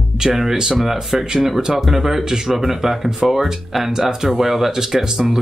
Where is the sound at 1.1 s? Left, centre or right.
Centre.